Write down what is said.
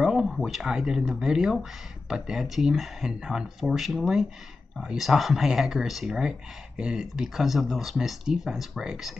Which I did in the video, but that team, and unfortunately, you saw my accuracy, right? Because of those missed defense breaks.